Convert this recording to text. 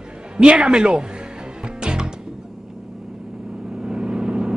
¡Niégamelo!